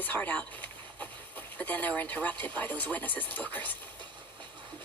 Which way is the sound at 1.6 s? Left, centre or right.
Left.